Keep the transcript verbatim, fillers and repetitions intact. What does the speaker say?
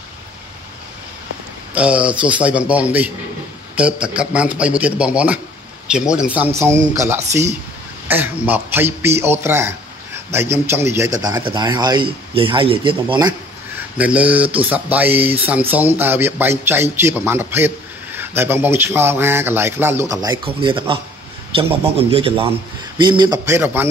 អឺសួស្តីបងបងនេះទៅតែកាត់បានថ្មីមួយទៀតបងបងណាជាមួយនឹង Samsung Galaxy S ម្ភៃពីរ Ultra ដែលខ្ញុំចង់និយាយដដែលដដែលហើយនិយាយហើយនិយាយទៀតបងបងណានៅលើទូរស័ព្ទដៃ Samsung តើវាបែងចែកជាប្រមាណប្រភេទដែលបងបងឆ្ងល់ថាកន្លែងខ្លះលក់តម្លៃខុសគ្នាទាំងអស់អញ្ចឹងបងបងកុំយល់ច្រឡំវាមានប្រភេទអីវ៉ាន់។